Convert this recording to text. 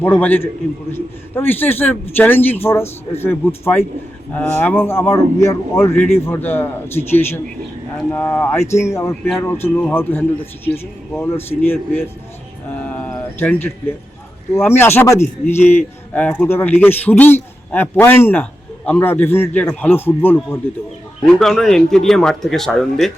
বড় budget team করেছি। তবে it's challenging for us, it's a good fight এবং আমার we are all ready for the situation and I think our player also know how to handle the situation. All are senior player, talented player. তো আমি আশাবাদী যে কলকাতা লিগে শুধুই point না, আমরা ডেফিনেটলি একটা ভালো ফুটবল উপহার দিতে পারবো। নিউ টাউনের এনকেডিএ মাঠ থেকে সায়ন দে।